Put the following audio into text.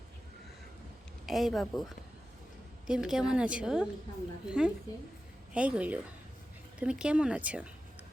এই বাবু, তুমি কেমন আছো? হ্যাঁ, এই গুলু, তুমি কেমন আছো?